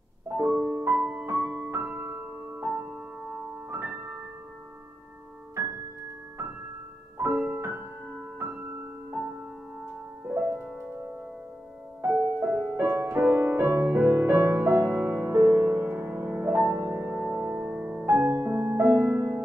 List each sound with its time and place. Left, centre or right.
0.3 s music: right
0.9 s music: centre
1.6 s music: right
7.3 s music: right
12.0 s music: right
17.0 s music: right
18.0 s music: right
18.7 s music: right